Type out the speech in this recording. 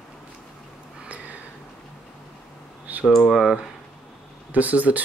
So this is the